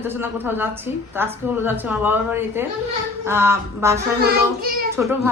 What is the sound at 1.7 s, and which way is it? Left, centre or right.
A man's voice, centre.